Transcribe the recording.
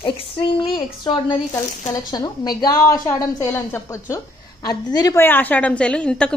Extremely extraordinary collection, mega Ashadham sale అని చెప్పొచ్చు. అదిరిపోయే ఆషాఢం సేల్. ఇంతకు.